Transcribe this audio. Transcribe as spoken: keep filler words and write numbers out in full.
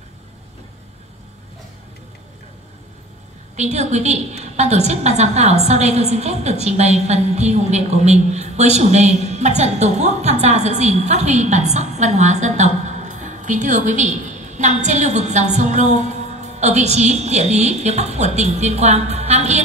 Kính thưa quý vị, ban tổ chức, ban giám khảo, sau đây tôi xin phép được trình bày phần thi hùng biện của mình với chủ đề Mặt trận Tổ quốc tham gia giữ gìn phát huy bản sắc văn hóa dân tộc. Kính thưa quý vị, nằm trên lưu vực dòng sông Lô, ở vị trí địa lý phía bắc của tỉnh Tuyên Quang, Hàm Yên.